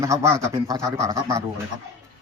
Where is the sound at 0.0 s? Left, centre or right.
Centre.